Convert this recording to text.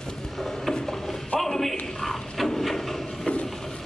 Follow me.